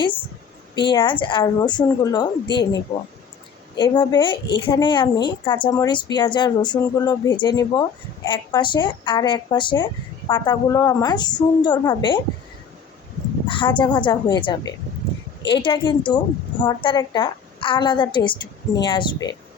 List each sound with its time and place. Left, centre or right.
0.8 s a woman's voice: centre
3.8 s a woman's voice: centre
13.5 s a woman's voice: centre